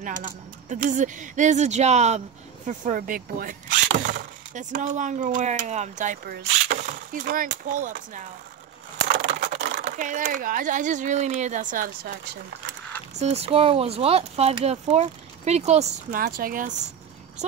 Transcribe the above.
No. But this is a job for a big boy that's no longer wearing diapers. He's wearing pull-ups now. Okay, there you go. I just really needed that satisfaction. So the score was what? 5-4? Pretty close match, I guess.